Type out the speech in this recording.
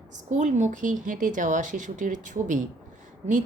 স্কুলমুখী হেঁটে যাওয়া শিশুটির ছবি।